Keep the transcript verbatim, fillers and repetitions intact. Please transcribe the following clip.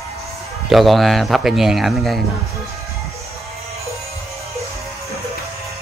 Cho con thắp cái nhang ảnh cái.